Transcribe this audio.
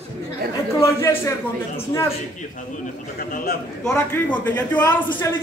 Εκλογές έρχονται, τους νοιάζει. Εκεί θα δούνε, θα το καταλάβουν. Τώρα κρύβονται, γιατί ο άλλος τους έλεγε.